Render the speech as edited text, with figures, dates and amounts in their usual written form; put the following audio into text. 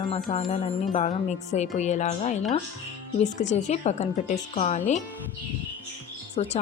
మసాలాలన్నీ బాగా మిక్స్ అయిపోయేలాగా ఇలా విస్క్ చేసి పక్కన పెట్టేసుకోవాలి. సో.